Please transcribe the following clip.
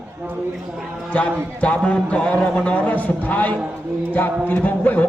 จากจ่าบูลกอรมนรอบสุดท้าย จากกิติพงษ์ห้วยหง